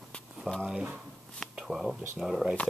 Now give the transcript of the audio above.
5, 12. Just note it right there.